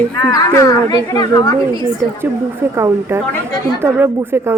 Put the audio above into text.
ফিরতেও হবে, সেই জন্য এই যে এটা হচ্ছে বুফে কাউন্টার, কিন্তু আমরা বুফে।